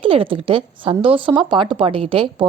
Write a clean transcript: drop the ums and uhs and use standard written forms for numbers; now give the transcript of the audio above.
எடுத்துக்கிட்டு சந்தோஷமாக பாட்டு பாடிக்கிட்டே.